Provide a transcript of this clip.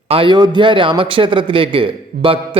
അയോധ്യ രാമക്ഷേത്രത്തിലേക്ക് ഭക്തർ.